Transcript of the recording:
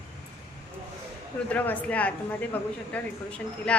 रुद्र बसले आतमध्ये, बघू शकता डेकोरेशन केलं.